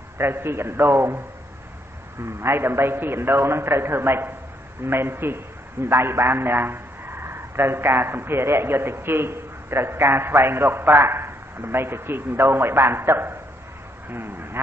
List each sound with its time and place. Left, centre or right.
0.2 s a man's voice: right
2.2 s a man's voice: right